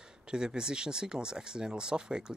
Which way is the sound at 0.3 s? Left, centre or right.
Centre.